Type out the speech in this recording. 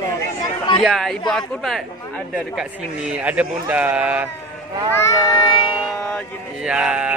Ya, ibu aku ada dekat sini, ada bunda. Halo. Ya.